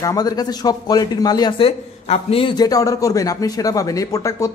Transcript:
আমাদের কাছে সব কোয়ালিটির মালই আছে, আপনি যেটা অর্ডার করবেন আপনি সেটা পাবেন। এই প্রোডাক্ট।